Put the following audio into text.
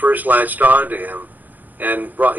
First latched on to him and brought.